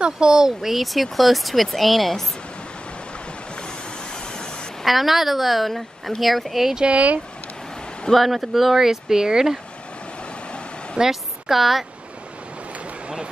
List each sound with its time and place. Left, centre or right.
0.0 s speech: right
0.6 s a woman's voice: centre
3.6 s vehicle: left
4.8 s a woman's voice: centre
6.9 s speech: right
8.1 s a woman's voice: centre
11.0 s a woman's voice: centre